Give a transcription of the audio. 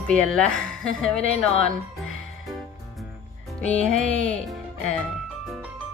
เปลี่ยนละ ไม่ได้นอน มีให้